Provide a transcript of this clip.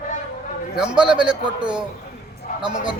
ಬೆಂಬಲ ಬೆಲೆ ಕೊಟ್ಟು ನಮಗೊಂದು.